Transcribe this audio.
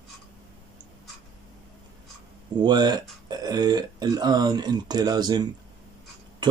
والآن أنت لازم.